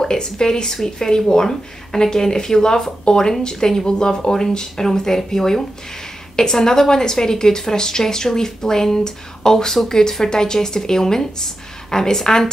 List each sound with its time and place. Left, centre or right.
0.0 s speech: left